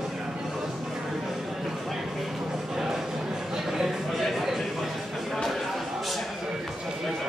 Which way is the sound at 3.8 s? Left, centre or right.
Centre.